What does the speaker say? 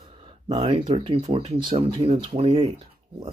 9, 13, 14, 17, and 28.